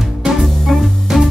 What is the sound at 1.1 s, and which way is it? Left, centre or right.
Music, centre.